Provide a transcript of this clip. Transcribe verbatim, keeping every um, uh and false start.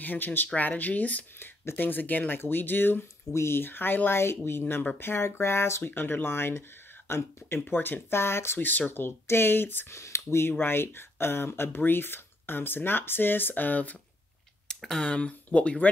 Strategies. The things, again, like we do, we highlight, we number paragraphs, we underline um, important facts, we circle dates, we write um, a brief um, synopsis of um, what we read.